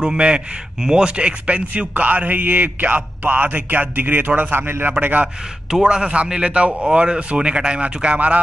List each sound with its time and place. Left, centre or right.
0.0 s speech: right
4.4 s a man's voice: right
5.0 s speech: right
5.7 s speech: centre; by 8.4 s right